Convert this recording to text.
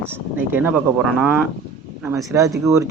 இன்றைக்கி என்ன பார்க்க போகிறோன்னா, நம்ம சிராஜுக்கு ஒரு